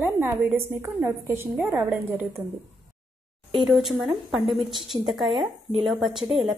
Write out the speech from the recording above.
నా వీడియోస్ మీకు నోటిఫికేషన్గా రావడం జరుగుతుంది. ఈరోజు మనం పండుమిర్చి చింతకాయ నిలవ పచ్చడి ఎలా